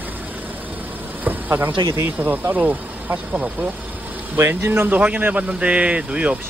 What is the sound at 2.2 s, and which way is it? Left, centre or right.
Speech, right.